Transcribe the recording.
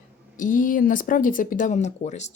І насправді це піде вам на користь.